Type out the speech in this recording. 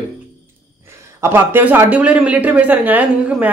അപ്പോൾ അത്യാവശ്യം അടിപൊളി ഒരു മിലിറ്ററി ബേസാണ്. ഞാൻ നിങ്ങൾക്ക്